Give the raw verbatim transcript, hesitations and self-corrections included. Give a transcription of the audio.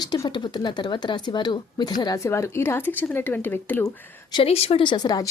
దృష్టి పట్టబోతున్న తర్వాత రాశివారు మిథున రాశివారు. ఈ రాశికి చెందినటువంటి వ్యక్తులు శనీశ్వరుడు శశరాజ్య.